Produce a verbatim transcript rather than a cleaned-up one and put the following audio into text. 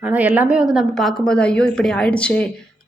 ஆனால் எல்லாமே வந்து நம்ம பார்க்கும்போது ஐயோ இப்படி ஆயிடுச்சே.